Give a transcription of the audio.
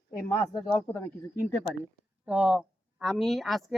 এই মাছ যাতে অল্প দামে কিছু কিনতে পারি। তো আমি আজকে।